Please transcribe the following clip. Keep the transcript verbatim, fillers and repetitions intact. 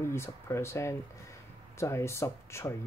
二十 percent，就係十除。